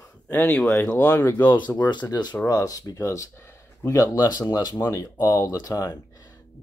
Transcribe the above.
Anyway, the longer it goes, the worse it is for us because we got less and less money all the time.